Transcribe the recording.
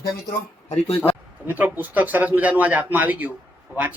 મિત્રો, ફરી કોઈ મિત્રો, પુસ્તક સરસ મજાનું આજ હાથમાં આવી ગયું. વાંચી.